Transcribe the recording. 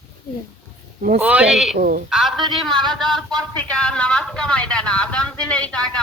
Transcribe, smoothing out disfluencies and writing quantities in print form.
ওই আদুরি মারা যাওয়ার পর থেকে আর নামাজ কামাই দেয় না, আজান দিলেই জায়গা।